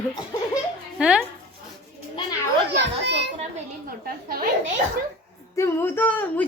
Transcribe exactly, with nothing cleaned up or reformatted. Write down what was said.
હા? તને આવો જેનો છોકરા મેલી મોટો થવાય નહીં શું? તે હું તો હું.